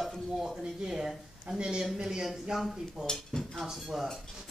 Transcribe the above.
For more than a year and nearly a million young people out of work.